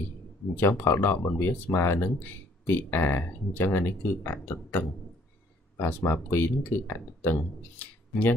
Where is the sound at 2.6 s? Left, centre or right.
Left.